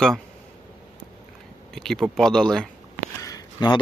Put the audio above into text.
Які попадали. Нагадаю,